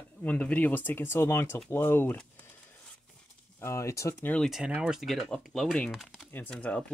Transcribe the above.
When the video was taking so long to load, it took nearly 10 hours to get it uploading, and since I